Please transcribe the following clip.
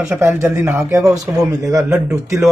सबसे पहले जल्दी नहा के आएगा उसको वो मिलेगा लड्डू तिल।